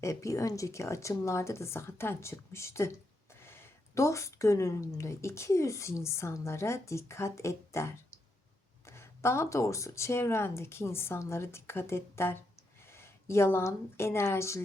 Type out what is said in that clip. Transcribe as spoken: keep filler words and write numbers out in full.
Bir önceki açımlarda da zaten çıkmıştı. Dost gönlümde iki yüz insanlara dikkat et der. Daha doğrusu çevrendeki insanlara dikkat et der. Yalan enerjileri.